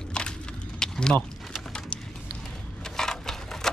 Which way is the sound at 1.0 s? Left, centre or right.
Centre.